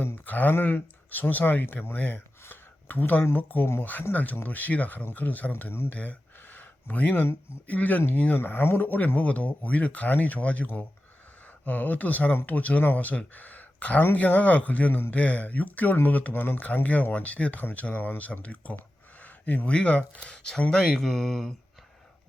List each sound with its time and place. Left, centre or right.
0.3 s speech: left; by 21.5 s centre